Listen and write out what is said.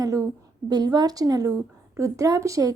బిల్వార్చనలు, రుద్రాభిషేకం.